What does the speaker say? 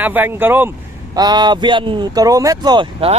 Vành chrome, viền chrome hết rồi. Đấy.